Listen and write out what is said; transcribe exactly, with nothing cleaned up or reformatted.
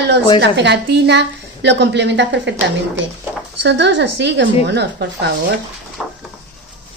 Los, la pegatina, lo complementas perfectamente. Son todos así, qué Sí. monos, por favor.